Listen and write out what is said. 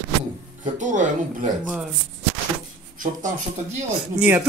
Ну, которая, ну, блядь, чтоб там что-то делать. Ну, Нет,